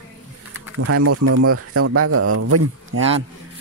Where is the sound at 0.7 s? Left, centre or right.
Right.